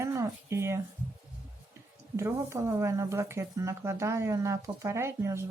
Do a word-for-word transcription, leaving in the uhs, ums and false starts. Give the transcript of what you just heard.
І другу половину блакитну накладаю на попередню.